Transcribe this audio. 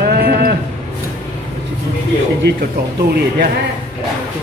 Xin chỉ cho tròn tu liền nhá.